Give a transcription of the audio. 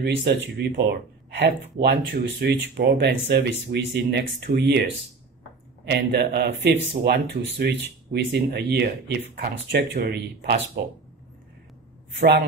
Research report, half want to switch broadband service within next 2 years, and a fifth want to switch within a year if contractually possible. From